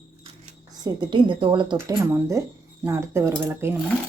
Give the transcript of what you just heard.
சேர்த்துட்டு இந்த தோலை தொட்டு நம்ம வந்து நான் அடுத்த ஒரு விளக்கையும் நம்ம.